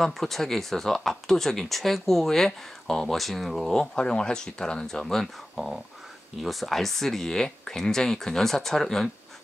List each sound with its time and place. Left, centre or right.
0.0 s speech: centre